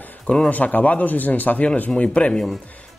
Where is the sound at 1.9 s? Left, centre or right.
Left.